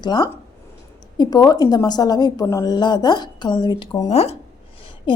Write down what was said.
இப்போது இந்த மசாலாவை இப்போது நல்லா அதை கலந்து விட்டுக்கோங்க.